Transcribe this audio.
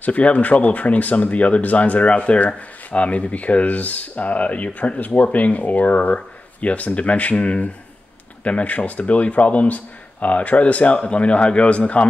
So if you're having trouble printing some of the other designs that are out there, maybe because your print is warping or you have some dimensional stability problems, try this out and let me know how it goes in the comments.